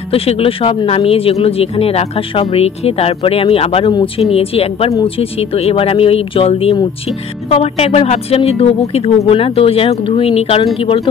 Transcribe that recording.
তো সেগুলো সব নামিয়ে যেগুলো যেখানে রাখা সব রেখে তারপরে আমি আবারও মুছে নিয়েছি। একবার মুছেছি, তো এবার আমি ওই জল দিয়ে মুছছি। কভারটা একবার ভাবছিলাম যে ধোবো কি ধোবো না, তো যাই হোক ধুইনি, কারণ কি বলতো?